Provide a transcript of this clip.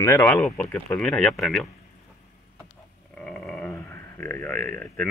O algo, porque pues mira, ya prendió. Ay, ay, ay, ay.